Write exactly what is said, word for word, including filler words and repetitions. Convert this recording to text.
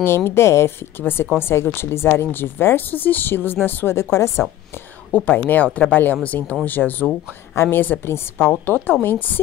M D F, que você consegue utilizar em diversos estilos na sua decoração. O painel trabalhamos em tons de azul, a mesa principal totalmente